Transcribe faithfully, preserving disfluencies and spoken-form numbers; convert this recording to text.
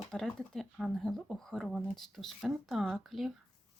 Попередити ангел-охоронець, туз пентаклів.